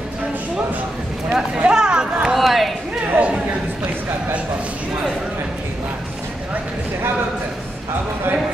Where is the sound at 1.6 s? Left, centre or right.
Centre.